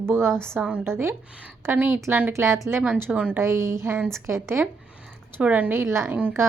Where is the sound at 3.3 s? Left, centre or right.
Right.